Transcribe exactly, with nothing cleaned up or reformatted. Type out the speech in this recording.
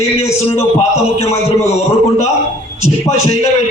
ఏం చేస్తున్నాడో పాత ముఖ్యమంత్రి మీద ఒర్రుకుంటా చిప్ప శైల.